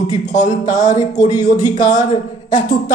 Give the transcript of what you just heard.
দুটি ফল তার করি অধিকার, এত।